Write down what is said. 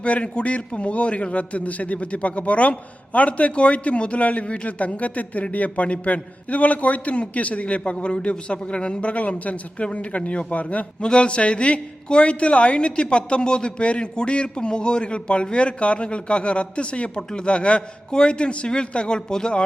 பேரின் குடியிருப்பு முகவரிகள் ரத்து. இந்த செய்தியை பற்றி பார்க்க போகிறோம். அடுத்த குவைத்து முதலாளி வீட்டில் தங்கத்தை திருடிய பணிப்பெண். இதுபோல குவைத்தின் முக்கிய செய்திகளை பார்க்க போகிற வீடியோ புதுசாக பார்க்குற நண்பர்கள் நம்ம சேனல் சப்ஸ்கிரைப் பண்ணிட்டு கண்டினியூ பாருங்க. முதல் செய்தி, குவைத்தில் 519 பேரின் குடியிருப்பு முகவரிகள் பல்வேறு காரணங்களுக்காக ரத்து செய்யப்பட்டுள்ளதாக குவைத்தின் சிவில் தகவல் பொது